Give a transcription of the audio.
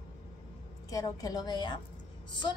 Quiero que lo vean. Son